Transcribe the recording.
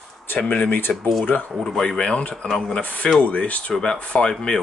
10mm border all the way round, and I'm going to fill this to about 5mm.